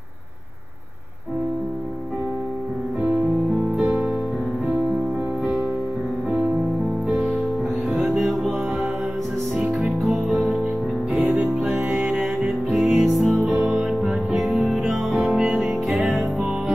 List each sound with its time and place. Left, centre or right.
3.8 s music: centre
8.1 s music: centre
9.6 s music: centre
11.2 s music: right
12.1 s music: centre
13.6 s music: centre
15.9 s music: centre